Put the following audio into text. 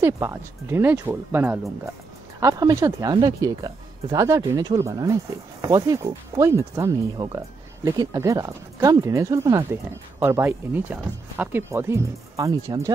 से 5 drainage whole बना लूँगा। आप हमेशा ध्यान रखिएगा, ज़्यादा ड्रेनेज होल बनाने से पौधे को कोई नुकसान नहीं होगा, लेकिन अगर आप कम ड्रेनेज होल बनाते हैं और by any chance आपके पौधे में पानी जम